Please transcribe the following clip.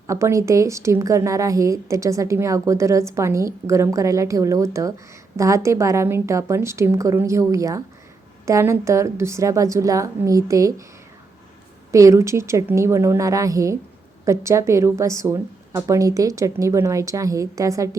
आपण इथे स्टीम करणार आहे, त्याच्यासाठी मी अगोदरच पाणी गरम करायला ठेवलं होतं. 10 ते 12 मिनटं आपण स्टीम करून घेऊया. त्यानंतर दुसऱ्या बाजूला मी इथे पेरूची चटणी बनवणार आहे. कच्च्या पेरूपासून आपण इथे चटणी बनवायची आहे. त्यासाठी.